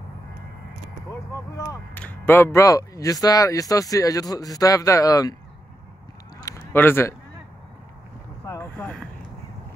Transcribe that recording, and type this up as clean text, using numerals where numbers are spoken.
Bro, you still have that, what is it? Outside, outside.